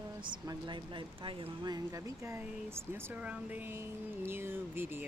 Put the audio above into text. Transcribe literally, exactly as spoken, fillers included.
Mag-live live tayo mamayang gabi, guys. New surrounding, new video.